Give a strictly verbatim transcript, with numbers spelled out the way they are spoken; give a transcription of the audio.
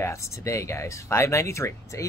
Baths today, guys. five ninety-three. It's eight.